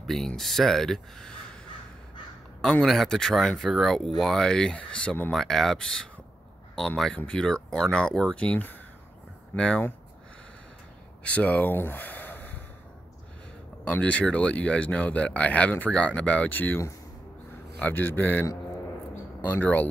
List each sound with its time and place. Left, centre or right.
0.0 s speech: centre
2.8 s speech: centre
5.3 s speech: centre
7.2 s speech: centre
11.2 s speech: centre
13.8 s speech: centre